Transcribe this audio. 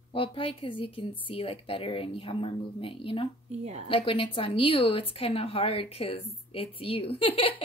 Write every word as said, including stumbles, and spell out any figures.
Well, probably because you can see like better and you have more movement, you know? Yeah. Like when it's on you, it's kind of hard because it's you.